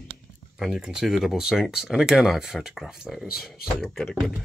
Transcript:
And you can see the double sinks. And again, I've photographed those, so you'll get a good